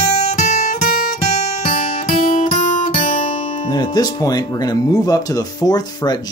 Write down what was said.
And then at this point, we're going to move up to the 4th fret